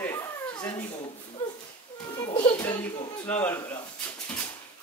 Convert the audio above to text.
自然にこう、自然にこうつながるから。